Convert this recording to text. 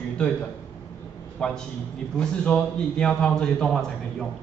绝对的关系，你不是说一定要套用这些动画才可以用。